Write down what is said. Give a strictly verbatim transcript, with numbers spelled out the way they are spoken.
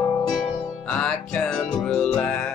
I can relax.